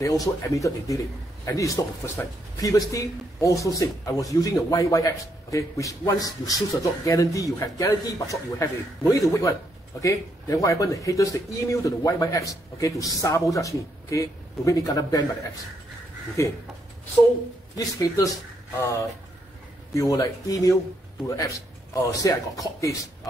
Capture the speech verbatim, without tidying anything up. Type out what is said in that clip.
They also admitted they did it. And this is not the first time. Previously, also same, I was using the Y Y apps, okay, which once you choose a job, guarantee you have guarantee, but job you have it. No need to wait one. Okay, then what happened? The haters, they email to the Y Y apps, okay, to sabotage me, okay, to make me get banned by the apps. Okay, so these haters, uh, they will like email to the apps, uh, say I got court case.